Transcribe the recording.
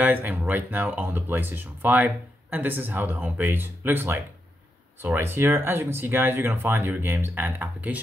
Guys, I'm right now on the PlayStation 5 and this is how the homepage looks like. So right here, as you can see guys, you're gonna find your games and applications.